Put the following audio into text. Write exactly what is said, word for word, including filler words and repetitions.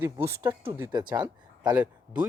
যদি booster two দিতে চান তাহলে দুই।